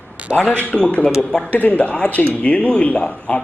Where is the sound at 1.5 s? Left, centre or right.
Left.